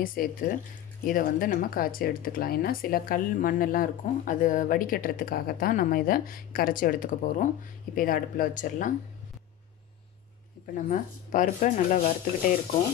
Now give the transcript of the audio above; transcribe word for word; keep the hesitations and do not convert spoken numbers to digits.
சேர்த்து இதை வந்து நம்ம காய்ச்சி எடுத்துக்கலாம். ஏன்னா சில கல் மண்ணெல்லாம் இருக்கும், அது வடிகட்டுறதுக்காகத்தான் நம்ம இதை கரைச்சி எடுத்துக்க போகிறோம். இப்போ இதை அடுப்பில் வச்சிடலாம். இப்போ நம்ம பருப்பை நல்லா வறுத்துக்கிட்டே இருக்கோம்.